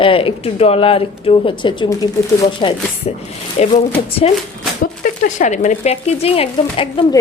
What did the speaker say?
একটু ডলার, একটু হচ্ছে চুমকি পুঁতি বসায় দিচ্ছে। এবং হচ্ছে প্রত্যেকটা শাড়ি মানে প্যাকেজিং একদম একদম।